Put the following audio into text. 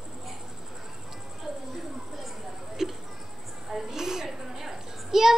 அது வீடியோ எடுக்கணும்னே.